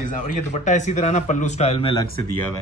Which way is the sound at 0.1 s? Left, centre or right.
Left.